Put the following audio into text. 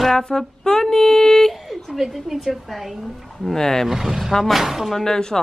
Brave pony. Ze vindt het niet zo fijn. Nee, maar goed. Haal maar van de neus af.